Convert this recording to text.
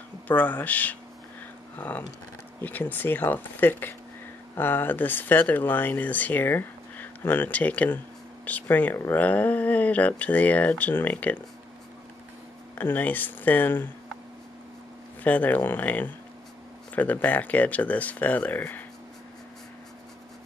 Brush. You can see how thick this feather line is here. I'm going to take and just bring it right up to the edge and make it a nice thin feather line for the back edge of this feather.